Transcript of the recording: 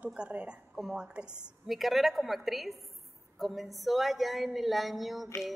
Tu carrera como actriz? Mi carrera como actriz comenzó allá en el año de